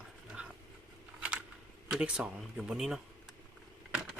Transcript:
นะครับ มีเลข2อยู่บนนี้เนาะ